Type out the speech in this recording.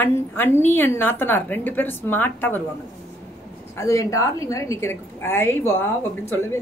அண்ணி அண்ட் நாத்தனார் ரெண்டு பேரும் ஸ்மார்ட்டா வருவாங்க. அது என் டார்லிங் வேற இன்னைக்கு எனக்கு ஐ வா அப்படின்னு சொல்லவே.